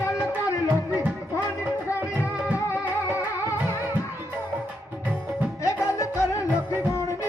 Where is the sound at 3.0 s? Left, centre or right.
Right.